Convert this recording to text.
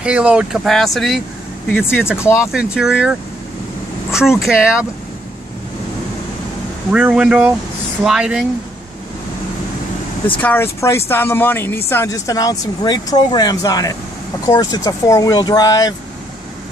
Payload capacity. You can see it's a cloth interior, crew cab, rear window sliding. This car is priced on the money. Nissan just announced some great programs on it. Of course, it's a four-wheel drive.